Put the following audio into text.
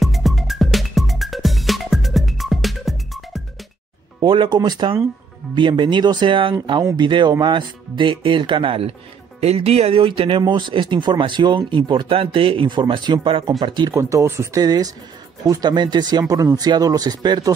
Hola, ¿cómo están? Bienvenidos sean a un video más de el canal. El día de hoy tenemos esta información importante, información para compartir con todos ustedes. Justamente se han pronunciado los expertos.